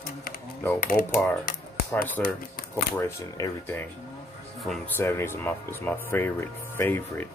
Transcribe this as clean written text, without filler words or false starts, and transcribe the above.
No, Mopar, Chrysler Corporation, everything from 70s is my favorite.